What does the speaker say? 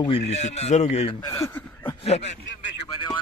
15, 0 game.